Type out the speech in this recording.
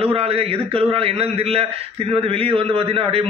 அழுகுறாளுங்க, எதுக்கு அழுகுறாள் என்னன்னு தெரியல. திரும்பி வந்து வெளியே வந்து பார்த்தீங்கன்னா அப்படியே.